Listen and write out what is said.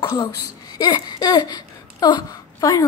Close. Oh, finally.